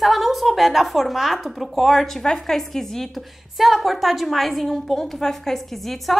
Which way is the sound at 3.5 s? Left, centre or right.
Centre.